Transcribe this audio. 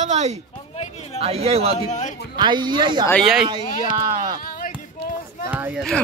Ay, ay, wagi. Ay, ay, Ay, ay. Ay, ay.